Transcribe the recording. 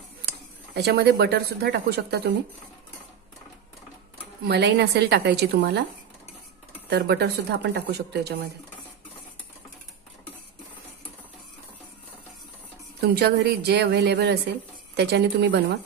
याच्यामध्ये बटर सुद्धा टाकू शकता तुम्ही. मलाई नसेल टाकायची तुम्हाला तर बटर सुद्धा आपण टाकू शकतो याच्यामध्ये. तुमच्या घरी जे अवेलेबल असेल त्याच्याने तुम्ही बनवा.